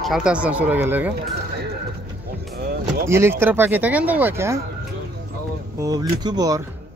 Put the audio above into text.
Kaltasidan so'raganlarga. Elektropaket ekanda bu aka. Xo'p, lyuki bor.